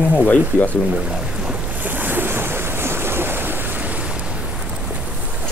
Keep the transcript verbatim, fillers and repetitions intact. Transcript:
の方がいい気がするんだよな。